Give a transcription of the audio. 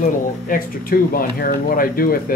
Little extra tube on here, and what I do with